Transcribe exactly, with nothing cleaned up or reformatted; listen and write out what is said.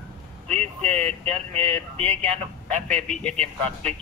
Please uh, tell me, take an F A B A T M card, please.